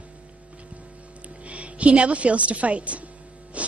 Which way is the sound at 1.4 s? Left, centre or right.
Right.